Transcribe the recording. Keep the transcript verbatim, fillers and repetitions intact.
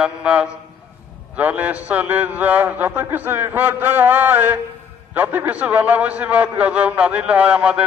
নাস, জলে স্থলে যত কিছু বিপর্যয় হয়, যত কিছু বালা মুসিবত গজব নাজিল হয় আমাদের।